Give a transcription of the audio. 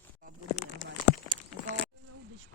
Буду рвать. У кого на удочку.